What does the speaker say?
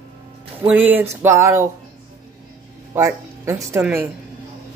20-inch bottle right next to me.